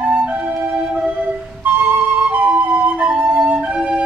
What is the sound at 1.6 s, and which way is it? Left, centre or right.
Flute, right.